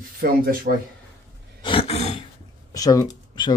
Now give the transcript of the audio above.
Film this way. So.